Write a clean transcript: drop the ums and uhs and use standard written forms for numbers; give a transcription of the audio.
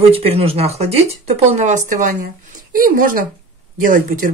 Его теперь нужно охладить до полного остывания. И можно делать бутерброды.